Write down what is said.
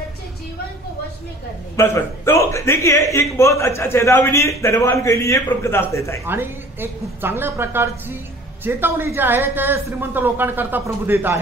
सच्चे जीवन को वश में कर ले। बस बस। तो देखिए, एक बहुत अच्छा चेतावनी धनवान के लिए प्रभु का दास देता है। आणि एक खूप चांगल्या प्रकारची चेतावणी जी आहे ते श्रीमंत लोकांकरता प्रभू देत आहे.